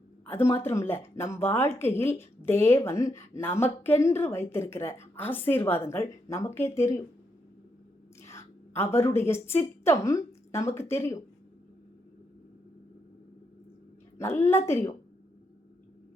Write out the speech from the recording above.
அது மாத்திரம் இல்லை, நம் வாழ்க்கையில் தேவன் நமக்கென்று வைத்திருக்கிற ஆசீர்வாதங்கள் நமக்கே தெரியும். அவருடைய சித்தம் நமக்கு தெரியும், நல்லா தெரியும்.